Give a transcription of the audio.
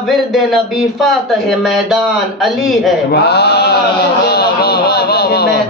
विर्द नबी फातह मैदान अली है।